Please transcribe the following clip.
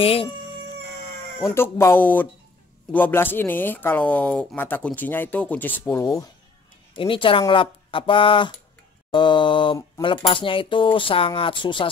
Ini untuk baut 12 ini kalau mata kuncinya itu kunci 10. Ini cara melepasnya itu sangat susah.